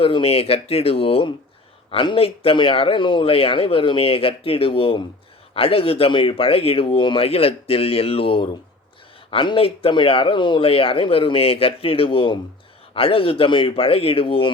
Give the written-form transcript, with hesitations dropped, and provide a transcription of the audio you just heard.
அனைவருமே கற்றிடுவோம். அன்னை தமிழ் அறநூலை அனைவருமே கற்றிடுவோம். அழகு தமிழ் பழகிடுவோம் அகிலத்தில் எல்லோரும். அன்னை தமிழ் அறநூலை அனைவருமே கற்றிடுவோம். அழகு தமிழ் பழகிடுவோம்.